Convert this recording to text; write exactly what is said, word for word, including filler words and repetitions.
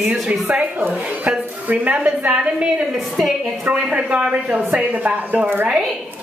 Use recycle. Because remember, Zana made a mistake in throwing her garbage outside the back door, right?